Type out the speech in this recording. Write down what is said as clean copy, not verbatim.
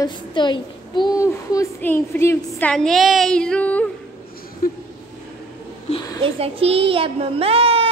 Eu estou em Burros, em Rio de Janeiro. Esse aqui é a mamãe.